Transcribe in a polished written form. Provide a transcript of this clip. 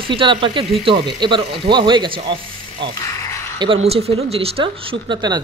Filter আপনাকে ধুইতে হবে। এবার ধোয়া হয়ে গেছে, অফ অফ। এবার মুছে ফেলুন জিনিসটা শুকনা তেনা।